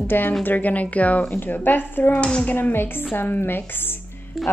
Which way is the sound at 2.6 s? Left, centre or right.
Left.